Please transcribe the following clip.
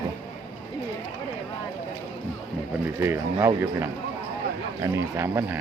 นี่เพิ่นสิซื้อของเราอยู่พี่น้อง อันนี้3,500